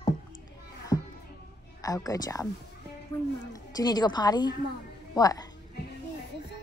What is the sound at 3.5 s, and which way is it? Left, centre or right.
A woman's voice, centre.